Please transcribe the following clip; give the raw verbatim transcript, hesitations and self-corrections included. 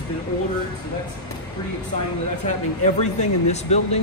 Been ordered, so that's pretty exciting that that's happening. Everything in this building.